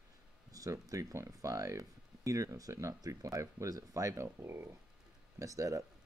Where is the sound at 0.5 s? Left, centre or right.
Right.